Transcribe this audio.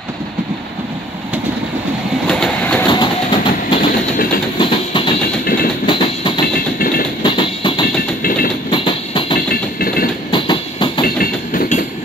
(no speech)